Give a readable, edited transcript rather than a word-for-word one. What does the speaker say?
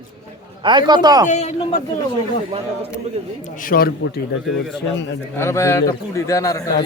এই কত? সরপুটি দেখতে পাচ্ছেন। আরে ভাই, একটা পুরি দেন আর একটা।